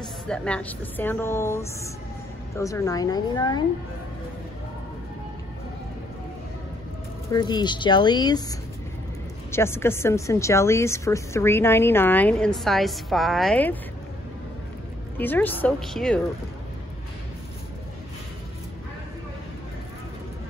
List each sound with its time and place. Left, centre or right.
0.3 s speech: centre
7.2 s speech: centre
15.1 s speech: centre